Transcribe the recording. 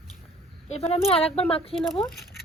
এবার আমি আর একবার মাখিয়ে নেবো।